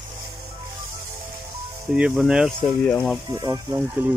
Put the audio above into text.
तो ये बनेर से भी हम आप लोगों के लिए।